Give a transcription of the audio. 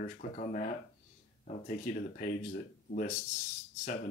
Click on that. That'll take you to the page that lists 7